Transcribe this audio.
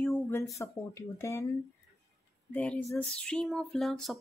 You will support you. Then there is a stream of love.